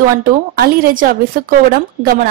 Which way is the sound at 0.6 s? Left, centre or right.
Right.